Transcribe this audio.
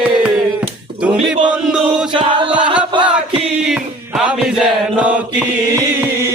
তুমি বন্ধু শালা পাখি, আমি যেন কি।